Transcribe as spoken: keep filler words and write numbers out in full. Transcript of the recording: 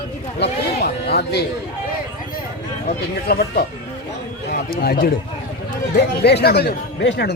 ఇలా తీయమ్మా. అది ఓకే, ఇంక ఇట్లా పట్టుకో. ఆ, దిగు. చూడు, బేసినాడు బేసినాడు.